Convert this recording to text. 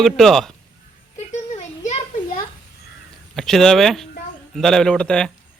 കിട്ടുമോ? കിട്ടുന്നു വലിയ ഉറപ്പില്ല. അക്ഷിതാവേ, എന്താ ലെവൽ ഇവിടുത്തെ?